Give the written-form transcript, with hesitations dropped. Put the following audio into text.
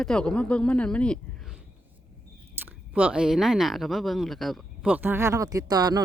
เจ้าก็มาเบิ่งมานั่นมานี่ พวกไอ้นายหน้าก็มาเบิ่งแล้วก็พวกธนาคารเขาก็ติดต่อโน่น